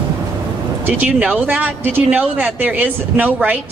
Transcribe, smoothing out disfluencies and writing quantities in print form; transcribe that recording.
Did you know that? Did you know that there is no right